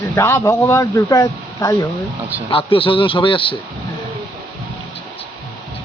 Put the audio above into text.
যা ভগবান জুটায় তাই হবে। আচ্ছা, আত্মীয় স্বজন সবাই আসছে?